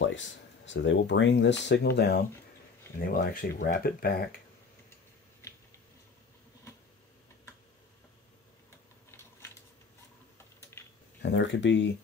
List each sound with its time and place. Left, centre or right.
0.0 s speech: left
10.8 s a sound: centre
11.2 s speech: left